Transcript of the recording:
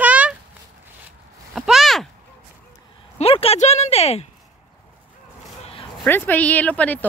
Apa? Mulka dyan nande. Friends, may yellow pa dito.